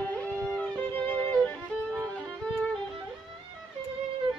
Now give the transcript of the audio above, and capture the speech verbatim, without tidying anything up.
(no speech)